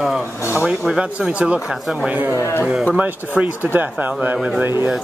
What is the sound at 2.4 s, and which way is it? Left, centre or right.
Speech, left.